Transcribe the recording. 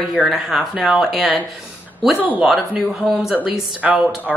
A year and a half now, and with a lot of new homes, at least out our